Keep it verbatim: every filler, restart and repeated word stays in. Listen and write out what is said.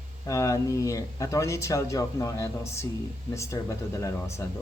Uh, ni Attorney Chel Diokno etong si Mister Bato de la Rosa.